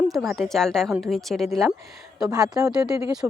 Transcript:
তো ভাতের চালটা এখন ধুয়ে ছেড়ে দিলাম। তো ভাতটা হতে হতে এদিকে।